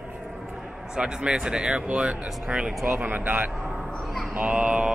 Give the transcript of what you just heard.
So I just made it to the airport. It's currently 12 on the dot.